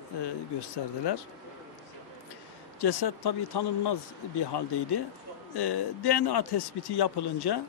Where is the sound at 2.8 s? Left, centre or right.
Left.